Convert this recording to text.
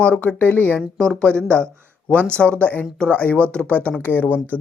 ಮಾರುಕಟ್ಟೆಯಲ್ಲಿ 800 ರೂಪಾಯಿದಿಂದ 1850 ರೂಪಾಯಿ ತನಕ ಇರುವಂಥದ್ದು.